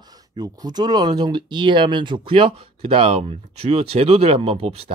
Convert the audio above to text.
요 구조를 어느 정도 이해하면 좋고요. 그 다음 주요 제도들 한번 봅시다.